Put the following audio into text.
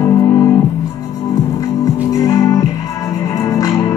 (no speech)